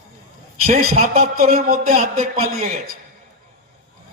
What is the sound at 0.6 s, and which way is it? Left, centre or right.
A man's voice, right.